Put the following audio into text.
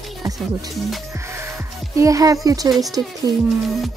ऐसा कुछ नहीं। ये है फ्यूचरिस्टिक थीम।